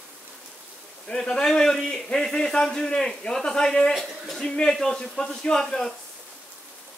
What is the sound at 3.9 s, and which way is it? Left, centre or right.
Speech, centre.